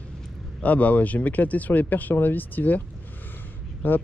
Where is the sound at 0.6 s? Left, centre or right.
Left.